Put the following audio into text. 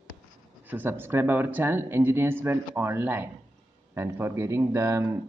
So subscribe our channel Engineers World Online, and for getting the